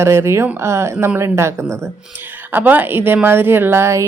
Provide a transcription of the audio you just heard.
എറിയും നമ്മൾ ഉണ്ടാക്കുന്നത്. അപ്പോൾ ഇതേമാതിരിയുള്ള ഈ